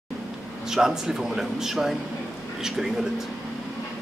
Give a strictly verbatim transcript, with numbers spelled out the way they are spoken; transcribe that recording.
Das Schwänzli von einem Hausschwein ist geringelt.